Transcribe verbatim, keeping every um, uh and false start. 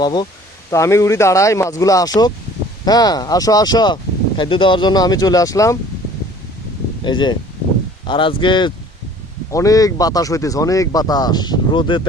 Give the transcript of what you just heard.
পাবো। তো আমি উড়ি দাঁড়াই, মাছগুলো আসুক। হ্যাঁ, আসো আসো, খাদ্য দেওয়ার জন্য আমি চলে আসলাম। এই যে, আর আজকে অনেক বাতাস হইতেছে, অনেক বাতাস, রোদে।